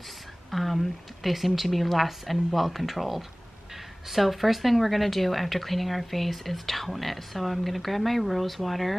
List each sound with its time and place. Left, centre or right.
0.5 s speech: centre